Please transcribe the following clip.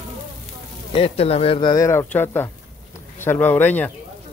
Esta es la verdadera horchata salvadoreña.